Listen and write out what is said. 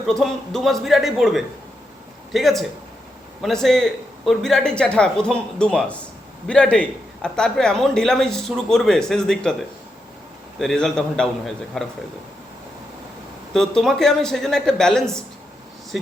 প্রথম 2 মাস বিরাটই পড়বে, ঠিক আছে, মানে সে ওর বিরাটই চ্যাঠা প্রথম 2 মাস বিরাটেই, আর তারপরে এমন ঢিলামি শুরু করবে শেষ দিকটাতে, তো রেজাল্ট তখন ডাউন হয়ে যায়, খারাপ হয়ে যায়। তো তোমাকে আমি সেই জন্য একটা ব্যালেন্সড।